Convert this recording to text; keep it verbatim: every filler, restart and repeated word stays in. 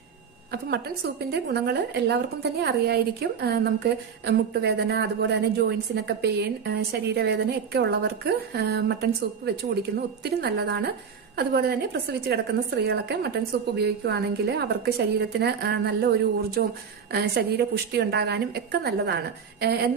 അപ്പൊ മട്ടൺ സൂപ്പിന്റെ ഗുണങ്ങൾ എല്ലാവർക്കും തന്നെ അറിയായിരിക്കും. നമുക്ക് മുട്ടുവേദന, അതുപോലെ തന്നെ ജോയിന്റ്സിനൊക്കെ പെയിൻ, ശരീരവേദന ഒക്കെ ഉള്ളവർക്ക് മട്ടൺ സൂപ്പ് വെച്ച് കുടിക്കുന്നത് ഒത്തിരി നല്ലതാണ്. അതുപോലെ തന്നെ പ്രസവിച്ച് കിടക്കുന്ന സ്ത്രീകളൊക്കെ മട്ടൺ സൂപ്പ് ഉപയോഗിക്കുകയാണെങ്കിൽ അവർക്ക് ശരീരത്തിന് നല്ല ഒരു ഊർജ്ജവും ശരീരപുഷ്ടി ഉണ്ടാകാനും ഒക്കെ നല്ലതാണ്.